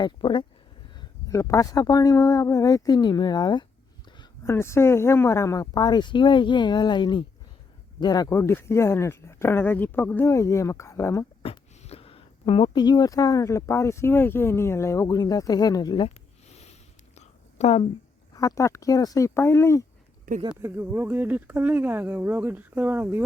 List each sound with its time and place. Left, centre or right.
0.0 s speech: centre
11.4 s speech: left
17.2 s a sound: left
18.3 s speech: centre
20.6 s speech: centre